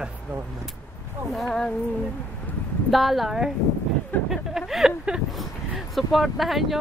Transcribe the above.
Ng dollar. Suportahan nyo.